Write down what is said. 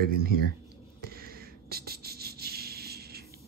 Right in here.